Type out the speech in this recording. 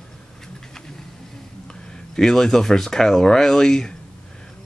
Jay Lethal versus Kyle O'Reilly.